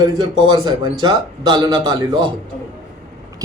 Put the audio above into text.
Manager Pawar साहेबांच्या दालनात आलेलो आहोत.